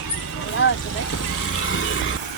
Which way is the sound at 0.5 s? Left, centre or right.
Left.